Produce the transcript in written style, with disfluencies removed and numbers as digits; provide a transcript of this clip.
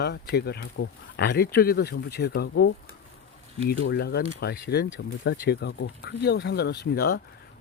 제거를 하고 아래쪽에도 전부 제거하고 위로 올라간 과실은 전부 다 제거하고 크기하고 상관없습니다.